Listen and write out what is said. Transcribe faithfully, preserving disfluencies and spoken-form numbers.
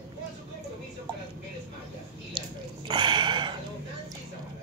Por su compromiso con las mujeres mayas y las tradiciones del pueblo, Nancy Zavala.